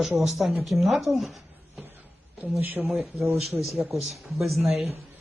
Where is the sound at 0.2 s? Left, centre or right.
Centre.